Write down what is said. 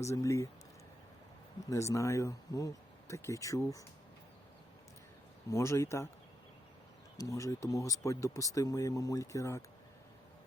Землі. Не знаю, ну, таке чув. Може, і так. Може, і тому Господь допустив моєї мамульки рак.